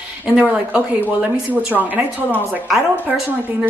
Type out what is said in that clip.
And they were like, okay, well, let me see what's wrong. And I told them, I was like, I don't personally think there's